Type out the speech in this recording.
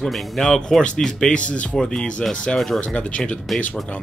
Swimming. Now, of course, these bases for these Savage Orruks, I got to change up the base work on.